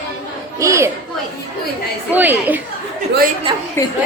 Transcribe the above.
ઈ ફૂઈ. રોહિતના.